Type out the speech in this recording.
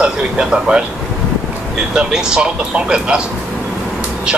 280 páginas. E também falta só um pedaço.